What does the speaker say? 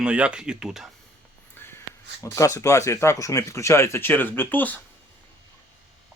Як і тут. От така ситуація, також вони підключаються через Bluetooth.